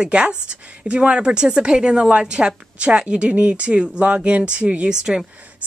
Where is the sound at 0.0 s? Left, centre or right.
Centre.